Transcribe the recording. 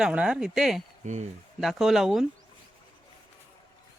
लावणार इथे? दाखव लावून.